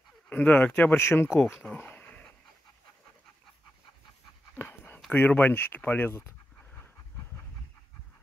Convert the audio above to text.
Да, октябрь щенков. Каюрбанчики полезут.